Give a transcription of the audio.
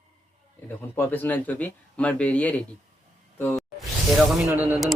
এই দেখুন, প্রফেশনাল ছবি আমার বেরিয়ে রেডি। তো এরকমই নতুন নতুন।